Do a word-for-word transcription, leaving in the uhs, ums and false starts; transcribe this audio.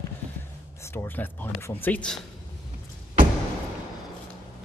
Storage net behind the front seats.